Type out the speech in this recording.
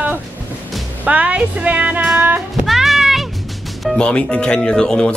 Bye, Savannah. Bye. Mommy and Kenyon are the only ones